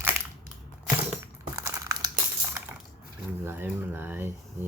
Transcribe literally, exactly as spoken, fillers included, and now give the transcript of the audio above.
ไม่เป็นไรไม่เป็นไรนี่